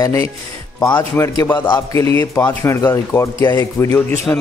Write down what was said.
मैंने 5 मिनट के बाद आपके लिए 5 मिनट का रिकॉर्ड किया है एक वीडियो, जिसमें।